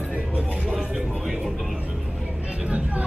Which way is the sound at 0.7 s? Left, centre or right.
Centre.